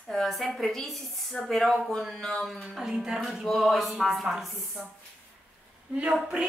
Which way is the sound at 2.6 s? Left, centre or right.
Centre.